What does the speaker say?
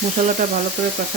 মশলাটা ভালো করে কষা।